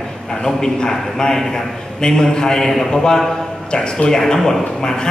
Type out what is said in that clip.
นกบินผ่านหรือไม่นะครับ ในเมืองไทยเนี่ยเราพบว่าจากตัวอย่างทั้งหมดประมาณ